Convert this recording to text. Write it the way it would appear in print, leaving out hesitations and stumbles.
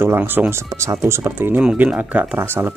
Langsung satu seperti ini mungkin agak terasa lebih.